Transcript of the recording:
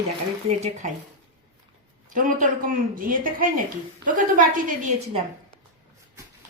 দেখ, আমি প্লেটে খাই, তোর মতো ওরকম ইয়েতে খাই নাকি? তোকে তো বাটিতে দিয়েছিলাম।